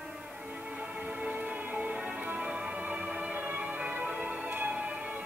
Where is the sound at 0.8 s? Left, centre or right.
Right.